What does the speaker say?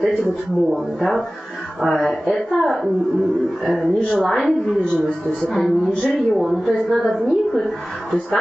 Эти вот моны, да, это не жилая недвижимость, то есть это не жилье, ну, то есть надо вникнуть, то есть там.